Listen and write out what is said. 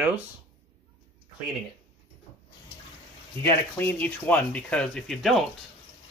Cleaning it. You got to clean each one because if you don't,